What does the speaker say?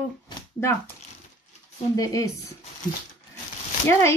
Da, sunt de S. Iar aici